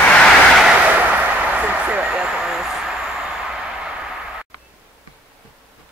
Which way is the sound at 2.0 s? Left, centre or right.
Centre.